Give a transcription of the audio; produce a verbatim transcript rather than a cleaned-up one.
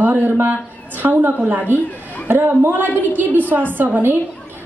घरहरूमा छाउनको लागि। र मलाई पनि के विश्वास छ भने।